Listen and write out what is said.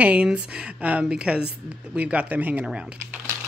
Canes because we've got them hanging around.